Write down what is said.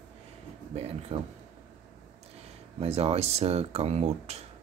BN0 mà do x cộng 1.